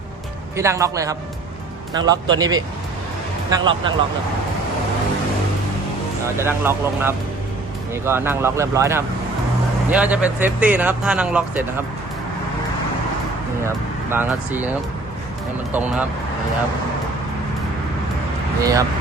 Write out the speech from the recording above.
พี่นั่งล็อกเลยครับ นั่งล็อกตัวนี้พี่ นั่งล็อกนั่งล็อกเลยเราจะนั่งล็อกลงนะครับ นี่ก็นั่งล็อกเรียบร้อยนะครับ นี่ก็จะเป็น safety นะครับ ถ้านั่งล็อกเสร็จนะครับ นี่ครับวางคัสซีนะครับ ให้มันตรงนะครับ นี่ครับ นี่ครับ